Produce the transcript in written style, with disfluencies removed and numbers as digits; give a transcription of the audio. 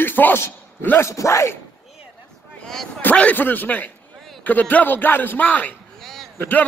Foss, let's pray. Pray for this man. Because the devil got his mind. The devil.